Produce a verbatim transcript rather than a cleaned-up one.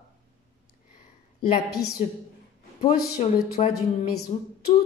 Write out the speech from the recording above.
La pie se pose sur le toit d'une maison tout.